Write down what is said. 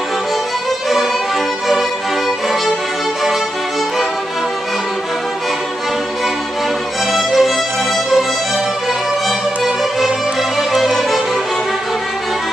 (no speech)